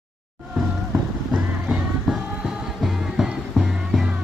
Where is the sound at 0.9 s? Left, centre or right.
Centre.